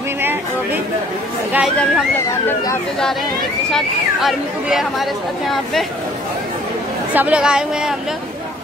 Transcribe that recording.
में वो भी। गाइस अभी हम लोग अंदर जाते जा रहे हैं एक के साथ और मिकू भी है हमारे साथ यहाँ पे, सब लोग आए हुए हैं हम लोग।